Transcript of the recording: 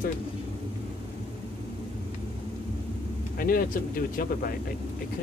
I knew it had something to do with jumping, but I couldn't.